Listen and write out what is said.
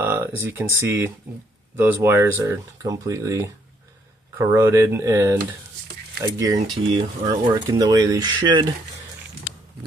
As you can see, those wires are completely corroded and I guarantee you aren't working the way they should.